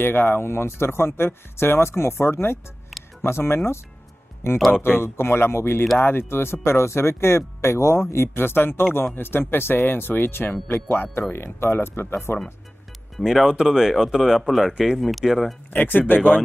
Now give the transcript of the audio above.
Llega a un Monster Hunter. Se ve más como Fortnite, más o menos, en cuanto como la movilidad y todo eso, pero se ve que pegó y pues está en todo. Está en PC, en Switch, en Play 4 y en todas las plataformas. Mira otro de Apple Arcade, mi tierra. Exit the.